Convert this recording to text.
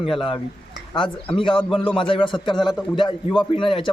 घ्यायला हवी. आज मी गावात बनलो, माझा एवढा सत्कार झाला, तर उद्या युवा पिढीला याच्या.